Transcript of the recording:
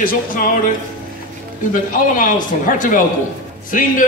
Is opgehouden. U bent allemaal van harte welkom. Vrienden.